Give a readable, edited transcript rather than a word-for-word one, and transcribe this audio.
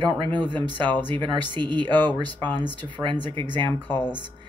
Don't remove themselves. Even our CEO responds to forensic exam calls.